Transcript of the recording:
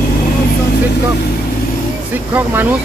শিক্ষক মানুষ।